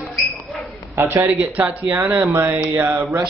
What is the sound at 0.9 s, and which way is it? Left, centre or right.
Speech, right.